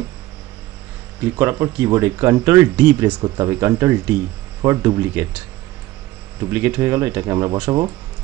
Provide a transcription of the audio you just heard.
Click করার পর কিবোর্ডে control D press করতে হবে, control D for duplicate. Duplicate হয়ে গেল, এটাকে আমরা বসাবো।